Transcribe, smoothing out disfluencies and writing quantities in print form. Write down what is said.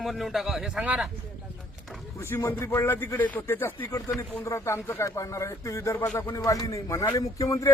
नेऊन टाका, हे सांगा ना. कृषी मंत्री पडला तिकडे, तो त्याच्याच तिकडचं नाही पोंदरा, तर आमचं काय पाहणार आहे? एक तर विदर्भाचा कोणी वाली नाही म्हणाले मुख्यमंत्री.